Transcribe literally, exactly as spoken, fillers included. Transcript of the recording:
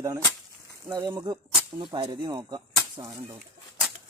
ഇതാണ്. എന്നാലും നമുക്ക് ഒന്ന് പരതി നോക്കാം സാധനം ഉണ്ടോ.